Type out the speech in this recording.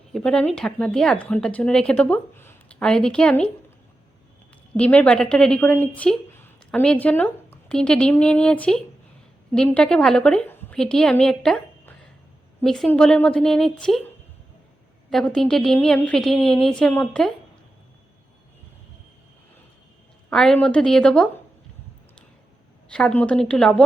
এবার আমি ঢাকনা দিয়ে আধ ঘন্টার জন্য রেখে দেবো। আর এদিকে আমি ডিমের ব্যাটারটা রেডি করে নিচ্ছি। আমি এর জন্য 3টে ডিম নিয়ে নিয়েছি। ডিমটাকে ভালো করে ফেটিয়ে আমি একটা মিক্সিং বোলের মধ্যে নিয়ে নিচ্ছি। দেখো, 3টে ডিমই আমি ফেটিয়ে নিয়ে নিয়েছি এর মধ্যে। আর এর মধ্যে দিয়ে দেবো স্বাদ মতন একটু লবণ।